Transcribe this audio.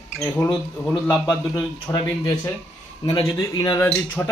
এই হলুদ হলুদ লাভবার দুটো ছটা ডিম দিয়েছে। ইনারা যদি ছটা।